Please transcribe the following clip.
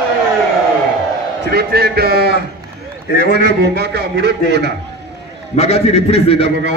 Tinotenda Honorable Maka, munogona, makati representa.